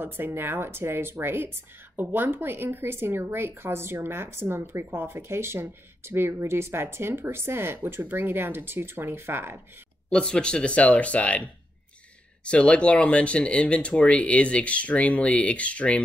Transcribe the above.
Let's say now at today's rates, a 1 point increase in your rate causes your maximum prequalification to be reduced by 10%, which would bring you down to 225. Let's switch to the seller side. So like Laurel mentioned, inventory is extremely, extremely